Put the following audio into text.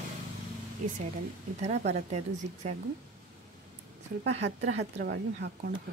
ಈ ಸೈಡಲ್ಲಿ ಈ ಥರ ಬರುತ್ತೆ ಅದು ಜಿಗ್ಜ್ಯಾಗು. ಸ್ವಲ್ಪ ಹತ್ತಿರ ಹತ್ತಿರವಾಗಿ ಹಾಕ್ಕೊಂಡು.